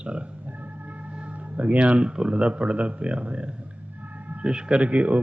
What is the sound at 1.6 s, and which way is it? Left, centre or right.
Speech, right.